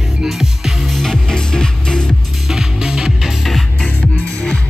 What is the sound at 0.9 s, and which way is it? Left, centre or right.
Music, centre.